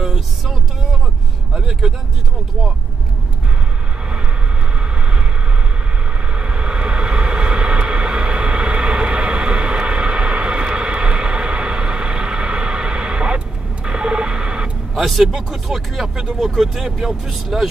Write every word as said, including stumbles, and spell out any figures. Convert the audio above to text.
Centaure avec Dandy trente-trois. Ah, c'est beaucoup trop Q R P de mon côté, et puis en plus là